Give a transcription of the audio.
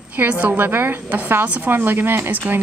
Here's the liver. The falciform ligament is going